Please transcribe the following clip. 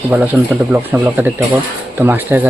ভালো আছো। নতুন ব্লগটা দেখতে থাকো। তো মাস্টার।